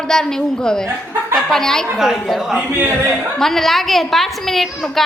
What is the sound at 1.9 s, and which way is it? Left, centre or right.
A woman's voice, centre.